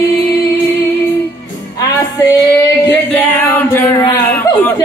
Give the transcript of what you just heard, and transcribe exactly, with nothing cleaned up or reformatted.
I said, get down, turn around, go.